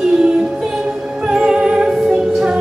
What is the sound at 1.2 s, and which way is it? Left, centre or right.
Music, centre.